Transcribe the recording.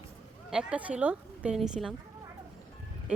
একটা ছিল, পেরে নিয়েছিলাম।